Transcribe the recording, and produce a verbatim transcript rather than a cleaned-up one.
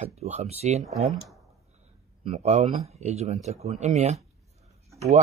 وخمسين أوم، المقاومة يجب أن تكون مئة.